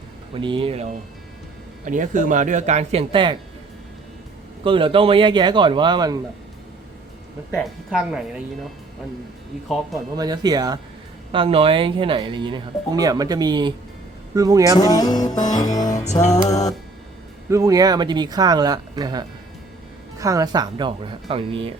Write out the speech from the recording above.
วันนี้เรา อันนี้ก็คือมาด้วยอาการเสียงแตก ก็เราต้องมาแยกแยะก่อนว่ามันแบบ มันแตกที่ข้างไหนอะไรอย่างนี้เนาะมันวิเคราะห์ก่อนว่ามันจะเสีย มากน้อยแค่ไหนอะไรอย่างนี้นะครับพวกเนี้ยมันจะมี รุ่นพวกเนี้ยมันจะมี รุ่นพวกเนี้ยมันจะมีข้างละนะฮะ ข้างละ3ดอกนะฮะฝั่งนี้